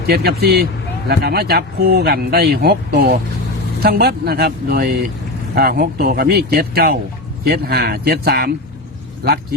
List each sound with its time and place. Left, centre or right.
0.0 s speech: right